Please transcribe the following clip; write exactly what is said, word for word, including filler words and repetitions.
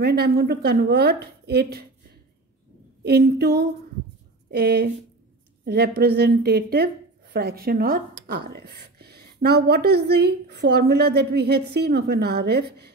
I'm going to convert it into a representative fraction or R F. Now, what is the formula that we had seen of an R F?